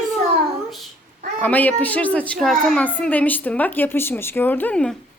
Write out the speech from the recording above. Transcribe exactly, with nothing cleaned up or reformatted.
Ama yapışırsa çıkartamazsın demiştim. Bak, yapışmış, gördün mü?